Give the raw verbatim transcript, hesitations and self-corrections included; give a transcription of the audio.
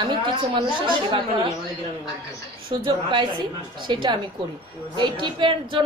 আমি কিছু মানুষের সেবা করার সুযোগ পাইছি, সেটা আমি করি। এই টিপের জন্য।